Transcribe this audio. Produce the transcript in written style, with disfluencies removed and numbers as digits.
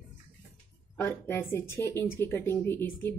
और वैसे 6 इंच की कटिंग भी इसकी।